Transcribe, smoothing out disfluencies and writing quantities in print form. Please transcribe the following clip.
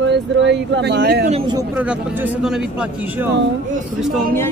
Zdroje jídla mají. Ani mlíko nemůžou prodat, protože se to nevyplatí, že jo? No. Co by z toho měli?